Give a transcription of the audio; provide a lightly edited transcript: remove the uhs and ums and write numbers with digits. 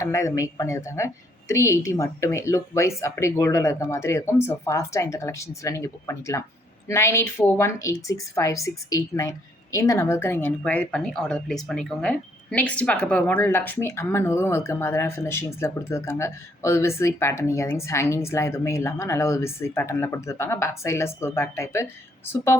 இதை மேக் பண்ணியிருக்காங்க. 380 மட்டுமே. லுக் வைஸ் அப்படியே கோல்டில் இருக்க மாதிரி இருக்கும். ஸோ ஃபாஸ்ட்டாக இந்த கலெக்ஷன்ஸில் நீங்கள் புக் பண்ணிக்கலாம். 9841865689 இந்த நம்பருக்கு நீங்கள் என்கொயரி பண்ணி ஆர்டர் ப்ளேஸ் பண்ணிக்கோங்க. நெக்ஸ்ட் பார்க்க போகிற மாடல் லக்ஷ்மி அம்மன் உருவம் இருக்க மாதிரியான ஃபினிஷிங்ஸில் கொடுத்துருக்காங்க. ஒரு விசிறி பேட்டர்ன் இயரிங்ஸ், ஹேங்கிங்ஸ்லாம் எதுவுமே இல்லாமல் நல்ல ஒரு விசிறி பேட்டர்னில் கொடுத்துருப்பாங்க. பேக் சைடில் screw back type super.